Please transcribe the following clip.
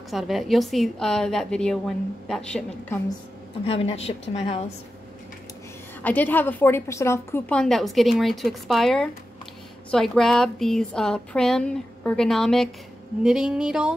Out of it. You'll see that video when that shipment comes. I'm having that shipped to my house. I did have a 40% off coupon that was getting ready to expire. So I grabbed these Prym ergonomic knitting needle.